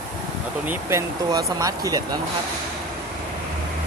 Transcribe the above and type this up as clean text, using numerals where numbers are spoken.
แล้วตัวนี้เป็นตัว Smart Keyless แล้วนะครับ